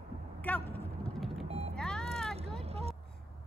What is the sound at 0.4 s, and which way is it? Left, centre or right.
Vehicle, centre.